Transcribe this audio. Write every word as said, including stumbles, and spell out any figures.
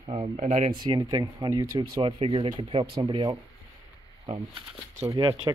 Um, and I didn't see anything on YouTube, so I figured it could help somebody out. Um, so yeah, check.